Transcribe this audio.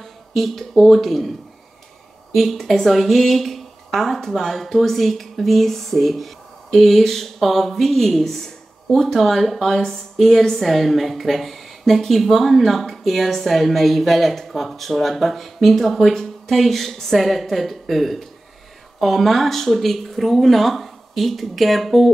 Itt Odin. Itt ez a jég átváltozik vízzé, és a víz utal az érzelmekre. Neki vannak érzelmei veled kapcsolatban, mint ahogy te is szereted őt. A második rúna itt Gebo.